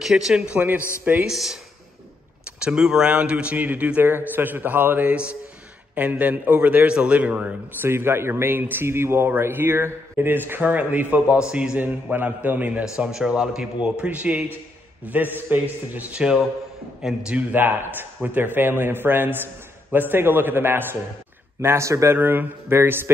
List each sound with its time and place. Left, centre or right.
0.0 s a man's voice: centre
0.6 s a man's voice: right
1.2 s speech: centre
2.6 s a man's voice: centre
7.9 s a man's voice: right
12.9 s a man's voice: centre; by 22.2 s right
22.2 s a man's voice: right